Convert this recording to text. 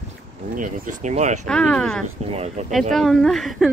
Нет, ну ты снимаешь, он видел, что ты снимаешь. Это он.